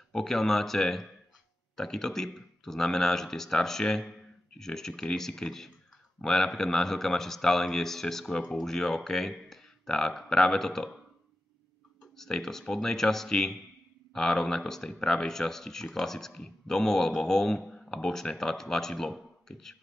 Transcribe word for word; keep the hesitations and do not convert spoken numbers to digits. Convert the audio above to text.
Pokiaľ máte takýto typ, to znamená, že tie staršie, čiže ešte kedysi, keď moja napríklad manželka má ešte stále niekde šesť a používa, OK, tak práve toto z tejto spodnej časti a rovnako z tej pravej časti, čiže klasický domov alebo home a bočné tlačidlo. Keď